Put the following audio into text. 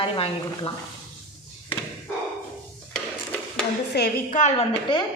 மாதிரி வாங்கி கொடுக்கலாம். இது வந்து ஃபெவிக்கால் வந்துட்டு.